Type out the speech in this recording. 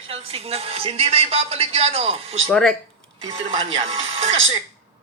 Hindi na ibabalik yan, oh. Correct. Pipirmahan yan. Kasi